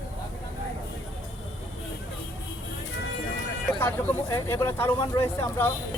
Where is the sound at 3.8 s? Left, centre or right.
Centre.